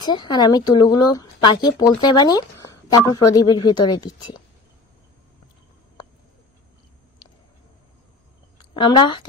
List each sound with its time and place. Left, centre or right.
0.0 s speech: centre
7.2 s a sound: centre
8.7 s speech: centre